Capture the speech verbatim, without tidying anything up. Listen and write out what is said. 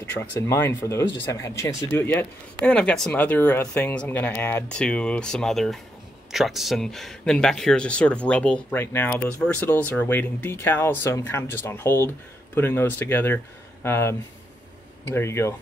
The trucks in mind for those, just haven't had a chance to do it yet. And then I've got some other uh, things I'm going to add to some other trucks, and then back here is just sort of rubble right now. Those Versatiles are awaiting decals, so I'm kind of just on hold putting those together. Um, there you go.